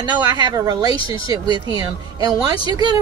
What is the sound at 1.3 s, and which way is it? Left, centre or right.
A woman's voice, centre.